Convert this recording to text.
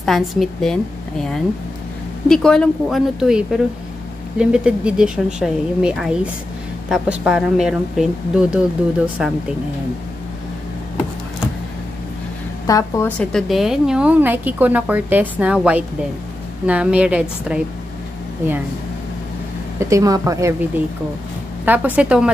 Stan Smith din. Ayan. Hindi ko alam kung ano to eh. Pero limited edition siya eh. Yung may ice. Tapos parang merong print. Doodle, doodle something. Ayan. Tapos ito din yung Nike ko na Cortez na white din. Na may red stripe. Ayan. Ito yung mga pang everyday ko. Tapos ito,